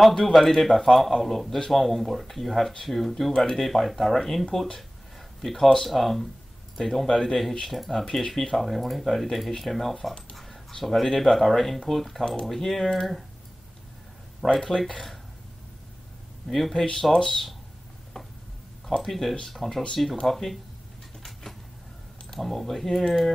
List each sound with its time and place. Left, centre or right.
0.2 s speech: centre
14.4 s speech: centre
16.7 s speech: centre
18.9 s speech: centre
21.2 s a sound: centre
22.3 s speech: centre